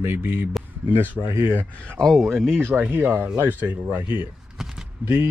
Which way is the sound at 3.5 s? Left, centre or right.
Right.